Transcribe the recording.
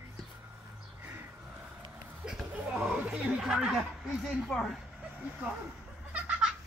Oh, dear, Carriger, he's in for it. He's gone.